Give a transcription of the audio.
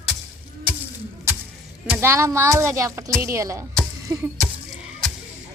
దాని మామూలుగా చెప్పట్లే వీడియోలో.